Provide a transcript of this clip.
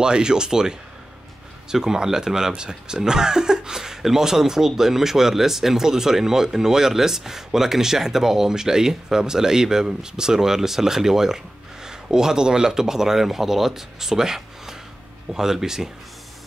والله شيء أسطوري. سيبكم مع علقة الملابس هاي، بس انه الماوس هذا المفروض انه مش wireless، المفروض sorry انه wireless، ولكن الشاحن تبعه مش لاقيه، فبس الاقيه بصير wireless. هلا خليه wire. وهذا طبعا اللابتوب بحضر عليه المحاضرات الصبح، وهذا ال PC.